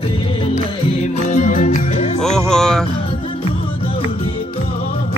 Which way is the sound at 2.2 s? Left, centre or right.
Centre.